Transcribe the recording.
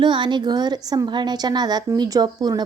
आणि घर सांभाळण्याच्या नादात मी जॉब पूर्ण.